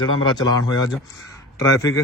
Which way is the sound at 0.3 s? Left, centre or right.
Centre.